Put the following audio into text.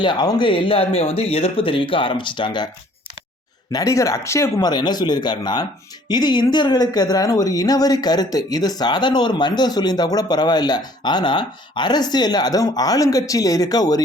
அவங்க எல்லாருமே வந்து எதிர்ப்பு தெரிவிக்க ஆரம்பிச்சிட்டாங்க. நடிகர் அக்ஷயகுமார் என்ன சொல்லியிருக்காருன்னா, இது இந்தியர்களுக்கு எதிரான ஒரு இனவெறி கருத்து. இது சாதாரண ஒரு மனிதன் சொல்லியிருந்தா கூட பரவாயில்ல, ஆனா அரசியல் அதுவும் ஆளுங்கட்சியில் இருக்க ஒரு